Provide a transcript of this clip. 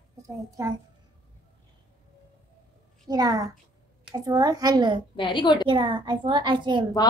ये रहा H for hen. Very good. ये रहा I for ice cream.